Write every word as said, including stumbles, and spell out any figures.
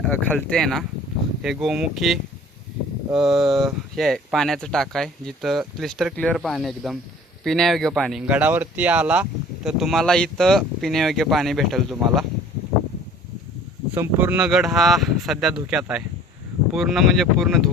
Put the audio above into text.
खालते आहे ना, हे गोमुखी अ, हे आहे पाण्याचं टाका आहे, जिथं क्लिस्टर क्लिअर पाणी, एकदम पिण्यायोग्य पाणी. गडावरती आला तर तुम्हाला इथं पिण्यायोग्य पाणी भेटेल तुम्हाला. संपूर्ण गड हा सध्या धोक्यात आहे, पूर्ण म्हणजे पूर्ण धोक्यात.